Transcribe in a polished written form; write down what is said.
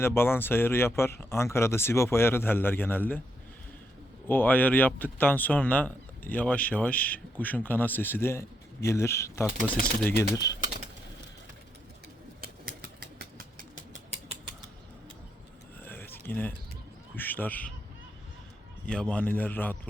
Balans ayarı yapar. Ankara'da sibop ayarı derler genelde. O ayarı yaptıktan sonra yavaş yavaş kuşun kanat sesi de gelir. Takla sesi de gelir. Evet, yine kuşlar, yabaniler rahat.